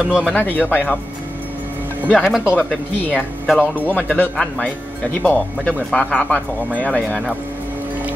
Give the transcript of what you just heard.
ำนวนมันน่าจะเยอะไปครับ ผมอยากให้มันโตแบบเต็มที่ไงจะลองดูว่ามันจะเลิกอั้นไหมอย่างที่บอกมันจะเหมือนปลาค้าปลาทองไหมอะไรอย่างนั้นครับ